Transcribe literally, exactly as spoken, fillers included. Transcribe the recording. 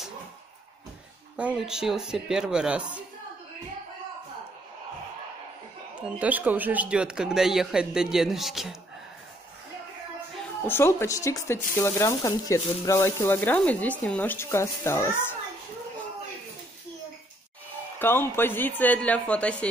Получился первый раз. Антошка уже ждет, когда ехать до дедушки. Ушел почти, кстати, килограмм конфет. Вот брала килограмм, и здесь немножечко осталось. Композиция для фотосессии.